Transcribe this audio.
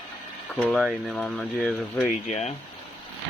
Kolejny, mam nadzieję, że wyjdzie.